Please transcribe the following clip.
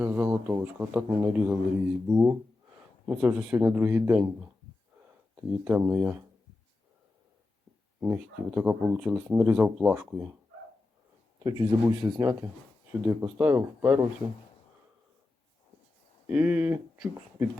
Заготовочка. Отак ми нарізали різьбу. Ну, це вже сьогодні другий день, бо тоді темно, я не хотів. Така вийшла. Нарізав плашкою. То чуть забувся зняти. Сюди поставив, вперлося. І чук під.